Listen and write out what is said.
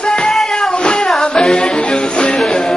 Say you're a winner, man, you consider.